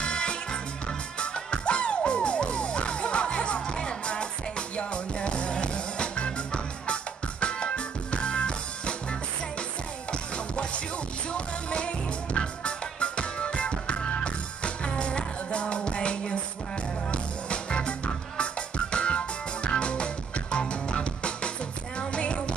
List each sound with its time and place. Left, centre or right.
0.0 s music: left
10.3 s music: left